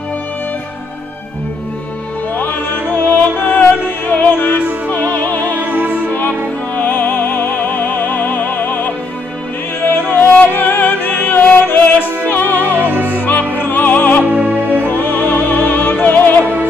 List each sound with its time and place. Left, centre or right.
2.3 s music: left
5.6 s music: right
5.9 s music: left
14.3 s music: right
14.9 s music: left